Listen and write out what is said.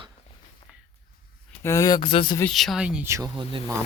Як зазвичай, нічого нема.